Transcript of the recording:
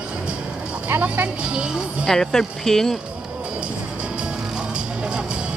Elephant Pink. Elephant Pink.